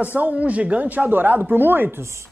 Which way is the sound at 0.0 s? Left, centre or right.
Right.